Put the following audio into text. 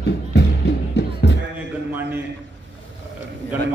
गणमान्य।